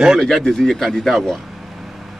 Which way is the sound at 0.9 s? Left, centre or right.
Centre.